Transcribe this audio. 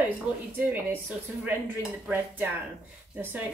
What you're doing is sort of rendering the bread down. So it